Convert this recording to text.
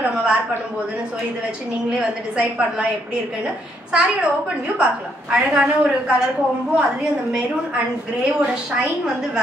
நம்ம வேர் பண்ணும்போதுன்னு. ஸோ இதை வச்சு நீங்களே வந்து டிசைட் பண்ணலாம் எப்படி இருக்குன்னு. சாரியோட ஓப்பன் வியூ பார்க்கலாம். அழகான ஒரு கலர் காம்போ, அதுலேயும் அந்த மெரூன் அண்ட் கிரேவோட ஷைன் வந்து.